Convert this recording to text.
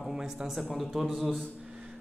Uma instância quando todos os